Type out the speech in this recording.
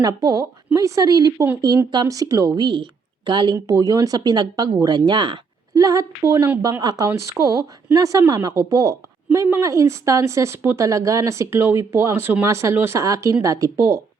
Na po, may sarili pong income si Chloe. Galing po yon sa pinagpaguran niya. Lahat po ng bank accounts ko, nasa mama ko po. May mga instances po talaga na si Chloe po ang sumasalo sa akin dati po.